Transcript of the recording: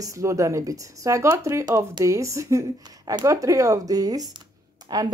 Slow down a bit. So I got three of these. I got three of these. And